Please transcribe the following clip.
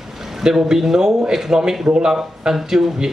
There will be no economic rollout until we